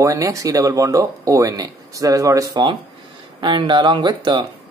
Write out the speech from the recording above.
ONA, C double bond O, ONA. So that is what is formed, and along with